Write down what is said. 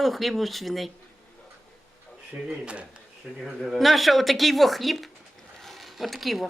Хлібу свиней. Селіна. Наша отакий во хліб. Отакий во.